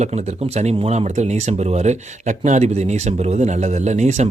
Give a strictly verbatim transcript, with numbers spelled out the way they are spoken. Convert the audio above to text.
லக்னத்திற்கும் சனி மூணாம் இடத்தில் நீசம் பெறுவார். லக்னாதிபதி நீசம் பெறுவது நல்லதல்ல. நீசம்.